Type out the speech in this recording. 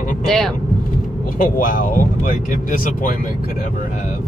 Damn. Wow. Like, if disappointment could ever have.